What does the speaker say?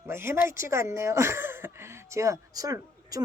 뭐 해맑지가 않네요. 지금 술 좀.